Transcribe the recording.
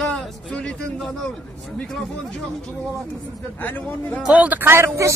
Сөйлейтін анау микрофон жоқ, жұлып алатын сіздер. Қолды қайырып.